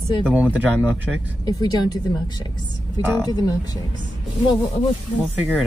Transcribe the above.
The one with the giant milkshakes? If we don't do the milkshakes. If we don't do the milkshakes. Well, we'll figure it